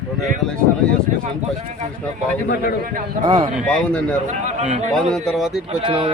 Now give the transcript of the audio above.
2 ఎకరాలు వేసినాను, వేసుకొచ్చినాను. ఫస్ట్ చూసినా బాగుందన్నారు. బాగుందన్నారు. బాగున్న తర్వాత ఇటుకు వచ్చినాము.